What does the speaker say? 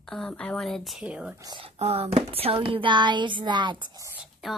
I wanted to tell you guys that.